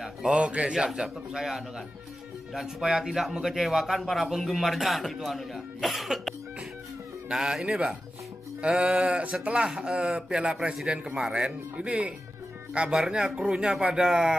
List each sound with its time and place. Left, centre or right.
0.0 s a sound: centre
0.4 s a man's voice: right; by 6.3 s centre
7.3 s speech: centre
11.7 s speech: right